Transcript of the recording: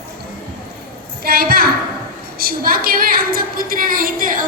रायबा, शुभा केवळ आमचा पुत्र नाही तर.